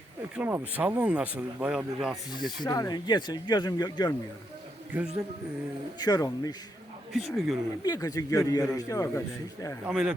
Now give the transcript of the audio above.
Ekrem abi, sağlığın nasıl? Bayağı bir rahatsız geçirdin mi? Sağlığın geçin, gözüm görmüyor. Gözler Kör olmuş. hiç mi görmüyor? Bir küçük görüyor Biraz işte, o kadar görüyorsun. işte. Ameliyat.